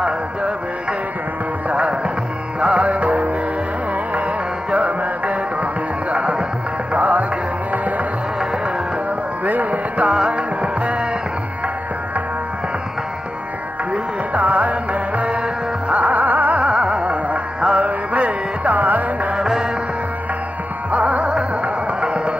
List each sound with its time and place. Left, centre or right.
1.7 s music: right
4.6 s music: right
9.4 s music: right
14.3 s music: right
16.6 s music: right
19.3 s music: centre
20.9 s music: right